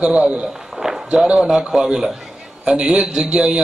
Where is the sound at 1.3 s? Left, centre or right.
Centre.